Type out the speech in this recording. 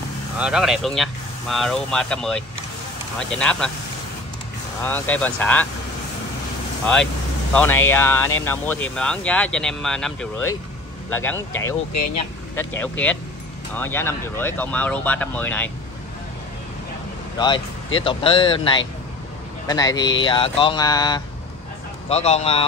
Đó, rất là đẹp luôn nha. Maru 310. Đó, chỉnh áp nè. Đó, cái bên xả. Rồi, con này anh em nào mua thì bán giá cho anh em 5,5 triệu là gắn chạy ok nha, test chạy ok hết. Đó, giá 5,5 triệu con Maru 310 này. Rồi, tiếp tục tới bên này. Bên này thì có con.